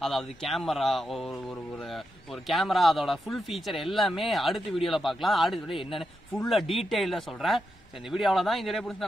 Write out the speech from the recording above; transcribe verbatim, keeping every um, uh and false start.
அதாவது கேமரா, ஒரு ஒரு ஒரு ஒரு கேமரா அதோட ஃபுல் ஃபீச்சர் எல்லாமே அடுத்த வீடியோவில் பார்க்கலாம். அடுத்த வீடியோ என்னென்னு ஃபுல்லாக டீட்டெயிலாக சொல்கிறேன். ஸோ இந்த வீடியோ அவ்வளோதான். இந்த வீடியோ பிடிச்சா.